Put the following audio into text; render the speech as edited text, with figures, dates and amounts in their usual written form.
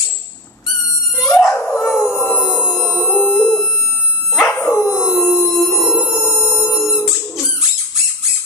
(no speech)